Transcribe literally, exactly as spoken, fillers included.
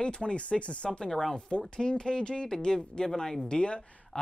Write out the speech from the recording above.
K twenty-six is something around fourteen kilograms to give, give an idea.